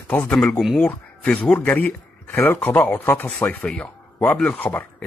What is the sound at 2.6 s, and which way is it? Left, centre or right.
A man's voice, left.